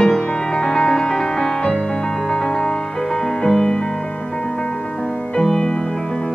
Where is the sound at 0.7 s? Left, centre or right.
Centre.